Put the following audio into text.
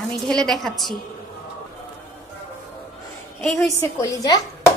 আমি ঢেলে দেখাচ্ছি। এই হইছে কলিজা।